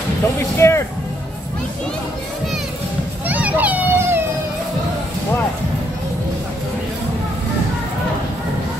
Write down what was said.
Don't be scared. What?